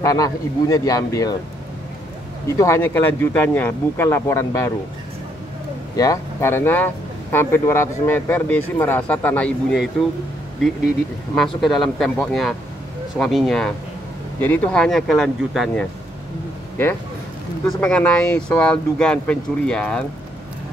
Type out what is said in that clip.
Tanah ibunya diambil. Itu hanya kelanjutannya, bukan laporan baru. Ya, karena hampir 200 meter Desi merasa tanah ibunya itu masuk ke dalam temboknya suaminya. Jadi itu hanya kelanjutannya. Ya. Terus mengenai soal dugaan pencurian,